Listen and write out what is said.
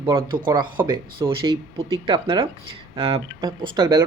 বরাদ্দ করা হবে। সো সেই প্রতীকটা আপনারা পোস্টাল ব্যালট।